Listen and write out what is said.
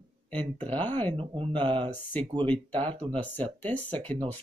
entrar en una seguretat, una certesa que no es